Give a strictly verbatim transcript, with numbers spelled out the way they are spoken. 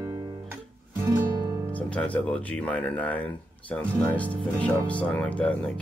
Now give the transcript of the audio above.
Sometimes that little G minor nine sounds nice to finish off a song like that in that